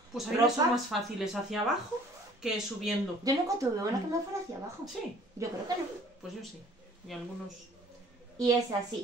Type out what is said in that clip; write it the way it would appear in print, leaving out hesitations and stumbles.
Pues a mí me son más fáciles hacia abajo que subiendo. Yo nunca tuve una que me fuera hacia abajo. Sí. Yo creo que no. Pues yo sí. Y algunos. Y es así.